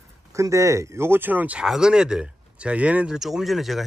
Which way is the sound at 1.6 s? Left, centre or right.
Centre.